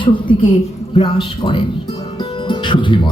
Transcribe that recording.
শক্তিকে গ্রাস করেন। সুধী।